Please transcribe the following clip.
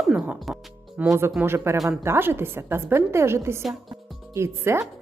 Одного мозок може перевантажитися та збентежитися. І це